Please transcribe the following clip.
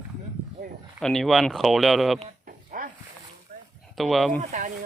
อันนี้ว่านเขาแล้วนะครับ แต่ว่า